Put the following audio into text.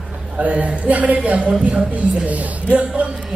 อะไรนะ ยังไม่ได้เจอคนที่เขาตีกันเลยเนี่ยเรื่องต้น